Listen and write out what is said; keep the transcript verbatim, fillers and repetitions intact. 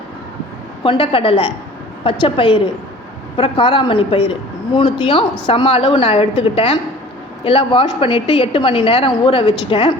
கொண்டக்கடலை, பச்சை பயிறு, அப்புறம் காராமணி பயிறு மூணுத்தையும் சம அளவு நான் எடுத்துக்கிட்டேன். எல்லாம் வாஷ் பண்ணிவிட்டு எட்டு மணி நேரம் ஊற வச்சுட்டேன்.